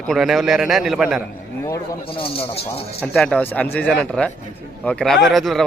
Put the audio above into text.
కొనేవాళ్ళు లేరనే నిలబడినారా? ఇంకోటి కొనుక్కునే ఉన్నాడప్ప. అంతే అంటావా? అన్ సీజన్ అంటారా? ఓకే, రాబోయే రోజులు.